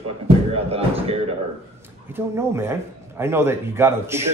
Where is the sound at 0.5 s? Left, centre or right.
Right.